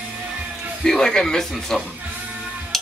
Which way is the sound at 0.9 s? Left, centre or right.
Centre.